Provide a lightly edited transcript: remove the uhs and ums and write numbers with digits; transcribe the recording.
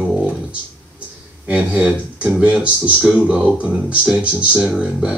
Orleans and had convinced the school to open an extension center in Baton.